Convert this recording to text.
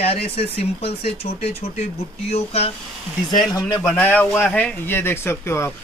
प्यारे से सिंपल से छोटे छोटे बुट्टियों का डिजाइन हमने बनाया हुआ है, ये देख सकते हो आप।